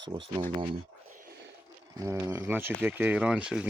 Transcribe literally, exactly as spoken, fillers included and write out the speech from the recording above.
В основному. Е, Значить, як я і раніше.